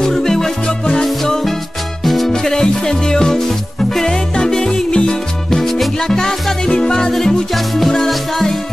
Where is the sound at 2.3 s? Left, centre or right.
Centre.